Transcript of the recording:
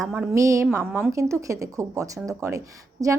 আমার মেয়ে মাম্মাম কিন্তু খেতে খুব পছন্দ করে। জানো।